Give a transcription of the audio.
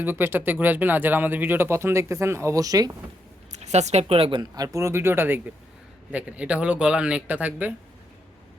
Facebook পেজটাতে ঘুরে আসবেন। আর যারা আমাদের ভিডিওটা প্রথম দেখতেছেন অবশ্যই সাবস্ক্রাইব করে রাখবেন আর পুরো ভিডিওটা দেখবেন। দেখেন এটা হলো গলার নেকটা থাকবে।